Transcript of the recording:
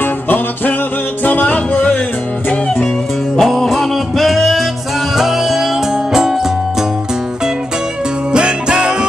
On a tell it to my grave, all on a bedtime. Then down.